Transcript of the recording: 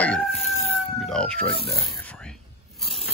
I get it. Get it all straightened out here for you.